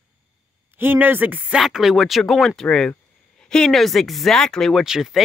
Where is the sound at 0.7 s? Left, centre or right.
Right.